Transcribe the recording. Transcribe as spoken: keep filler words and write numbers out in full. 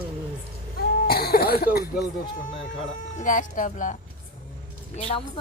Gas stove బిల్ల తెచ్చుకుంటున్నాను కాడ. Gas స్టవ్లా? ఈడ.